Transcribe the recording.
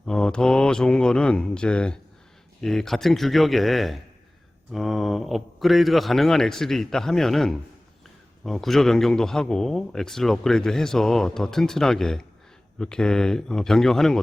더 좋은 거는 이제 이 같은 규격에 업그레이드가 가능한 axle이 있다 하면은 구조 변경도 하고 axle을 업그레이드 해서 더 튼튼하게 이렇게 변경하는.